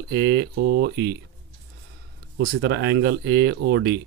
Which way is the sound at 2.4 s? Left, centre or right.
Right.